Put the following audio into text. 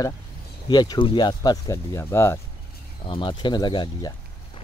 ये छू लिया, स्पर्श कर लिया, बस माथे में लगा दिया।